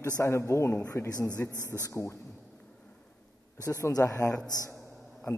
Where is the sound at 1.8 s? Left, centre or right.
Left.